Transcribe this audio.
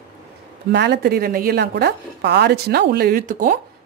மேலே தெரிகிற நெய்யெல்லாம் கூட இப்போ ஆறுச்சுன்னா உள்ளே இழுத்துக்கும்.